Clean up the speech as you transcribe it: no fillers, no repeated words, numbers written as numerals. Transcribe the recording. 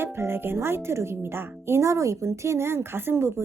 Black and white look입니다. Inner로 입은 티는 가슴 부분.